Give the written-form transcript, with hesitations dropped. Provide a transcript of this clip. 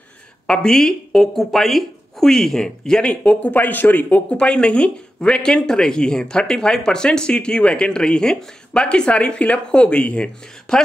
अभी ऑक्यूपाई हुई हैं, यानी occupy, sorry occupy नहीं, वैकेंट रही हैं। 35% सीट ही वैकेंट रही हैं, बाकी सारी फिलअप हो गई है।